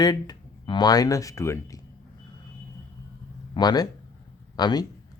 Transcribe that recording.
Minus 20, মানে আমি।